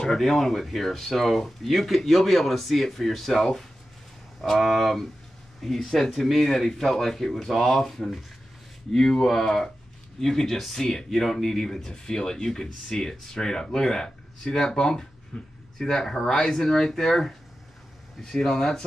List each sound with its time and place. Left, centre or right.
0.2 s speech: centre